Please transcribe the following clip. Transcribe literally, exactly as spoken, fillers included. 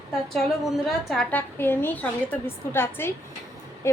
তা চলো বন্ধুরা, চাটা খেয়ে নিই, সঙ্গে তো বিস্কুট আছেই।